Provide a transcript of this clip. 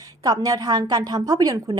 กับแนวทางการทำภาพยนตร์คุณ